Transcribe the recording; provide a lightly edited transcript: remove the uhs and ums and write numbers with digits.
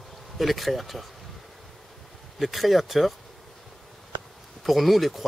Et le Créateur. Le Créateur, pour nous les croyants,